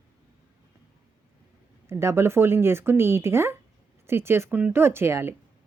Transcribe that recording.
Double folding చేసుకుని నీట్గా stitch చేసుకుంటూ వచ్చేయాలి.